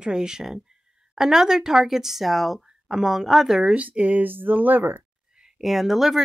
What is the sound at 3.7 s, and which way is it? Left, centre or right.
Speech, right.